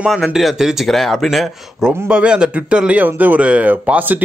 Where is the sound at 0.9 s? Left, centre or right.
Centre.